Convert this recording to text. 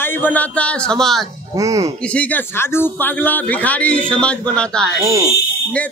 बनाता है समाज। किसी का साधु पागला भिखारी समाज बनाता है।